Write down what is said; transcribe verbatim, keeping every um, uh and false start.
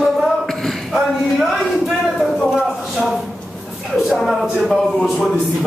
אמר, אני לא אתן את התורה עכשיו, אפילו שאמרת שהם באו בראש חודש סיוון.